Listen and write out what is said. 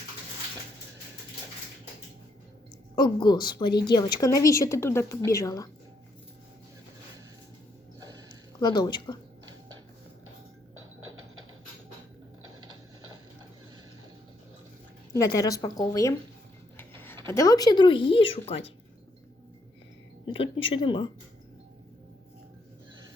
О, господи, девочка, навіщо ти туди побіжала? Кладовочка. Давайте розпаковуємо. А де вообще другі шукати? Ну, тут нічого нема.